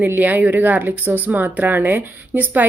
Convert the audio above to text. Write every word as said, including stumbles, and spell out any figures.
ഈ ഒരു garlic sauce മാത്രമാണ്. ഇനി സ്പൈ.